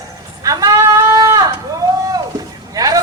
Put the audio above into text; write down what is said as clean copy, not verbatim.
ಅಮ್ಮ, ಯಾರೋ.